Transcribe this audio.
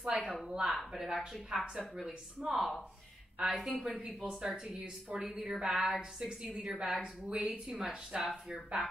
Like a lot, but it actually packs up really small. I think when people start to use 40-liter bags, 60-liter bags, way too much stuff, your back